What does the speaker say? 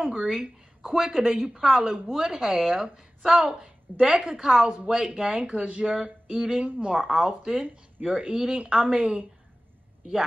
Hungry quicker than you probably would have. So that could cause weight gain because you're eating more often. You're eating, I mean, yeah.